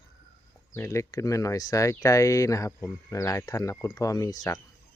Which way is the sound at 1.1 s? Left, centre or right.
Left.